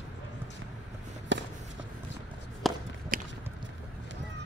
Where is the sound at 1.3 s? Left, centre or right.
Right.